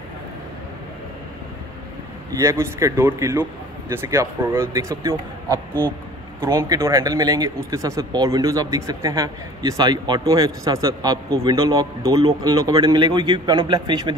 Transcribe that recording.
यह कुछ इसके डोर की लुक, जैसे कि आप देख सकते हो, आपको क्रोम के डोर हैंडल मिलेंगे, उसके साथ साथ पावर विंडोज़ आप देख सकते हैं, ये सारी ऑटो हैं। उसके साथ साथ आपको window lock, door lock, unlock का बटन मिलेगा और ये भी piano black finish में।